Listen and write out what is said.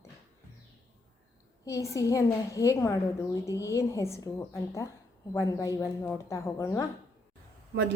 ಈ ಸಿಹಿಯನ್ನು ಹೇಗೆ ಮಾಡೋದು, ಇದು ಏನು ಹೆಸರು ಅಂತ one by one ನೋಡ್ತಾ ಹೋಗೋಣವಾ. ಮೊದಲು.